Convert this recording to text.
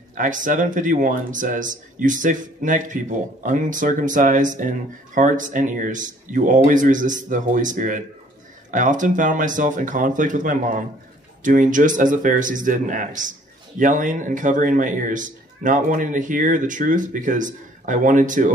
Acts 7:51 says, "You stiff-necked people, uncircumcised in hearts and ears, you always resist the Holy Spirit." I often found myself in conflict with my mom, doing just as the Pharisees did in Acts, yelling and covering my ears, not wanting to hear the truth because I wanted to